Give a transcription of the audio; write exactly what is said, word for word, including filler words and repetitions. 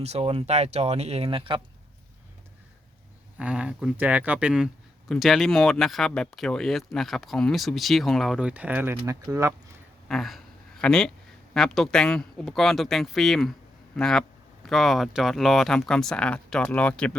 โซลใต้จอนี่เองนะครับ อ่ากุญแจก็เป็นกุญแจรีโมทนะครับแบบ เค โอ เอส นะครับของ Mitsubishi ของเราโดยแท้เลยนะครับ อ่าคันนี้นะครับตกแต่งอุปกรณ์ตกแต่งฟิล์มนะครับ ก็จอดรอทำความสะอาดจอดรอเก็บ